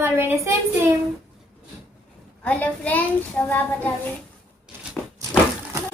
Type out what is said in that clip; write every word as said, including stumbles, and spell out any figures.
મારા બેને same same. Hello friends, હવે આ બતાવીએ.